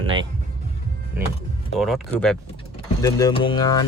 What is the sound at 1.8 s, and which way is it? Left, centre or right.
Speech, centre.